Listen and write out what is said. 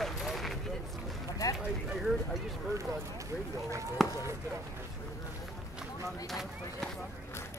I just heard it on radio one day, so I looked it up.